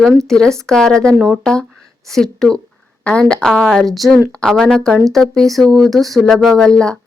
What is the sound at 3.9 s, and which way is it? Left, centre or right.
Speech, centre.